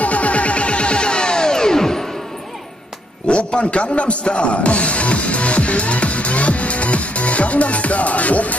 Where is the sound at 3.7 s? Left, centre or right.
Left.